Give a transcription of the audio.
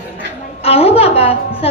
अहो बाबा.